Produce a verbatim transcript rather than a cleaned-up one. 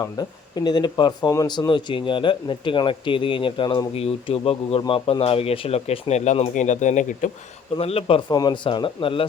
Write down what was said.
ഉണ്ട്. പിന്നെ ഇതിന്റെ പെർഫോമൻസ് എന്ന് വെച്ച് കഴിഞ്ഞാൽ നെറ്റ് കണക്ട് ചെയ്ത് കഴിഞ്ഞിട്ടാണ് നമുക്ക് YouTube, Google map, navigation, location എല്ലാം നമുക്ക് ഇതിന്റെ അകത്ത് തന്നെ കിട്ടും. അപ്പോൾ നല്ല പെർഫോമൻസാണ്, നല്ല.